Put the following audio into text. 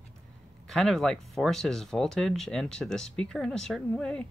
Kind of like forces voltage into the speaker in a certain way.